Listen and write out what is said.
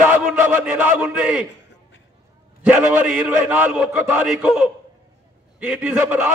ఎలాగున్నవన్నీ ఎలాగుంది. జనవరి 24 1 తారీఖు ఈ డిసెంబర్.